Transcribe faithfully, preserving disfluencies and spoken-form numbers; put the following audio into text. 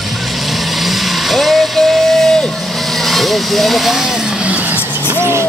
Oke. Oke, lepas.